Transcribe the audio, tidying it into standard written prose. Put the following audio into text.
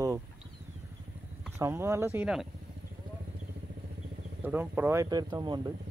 സംഭവം നല്ല സീനാണ്. ഇവിടെ പ്രോ ആയിട്ട് വരുത്താൻ പോകുന്നുണ്ട്.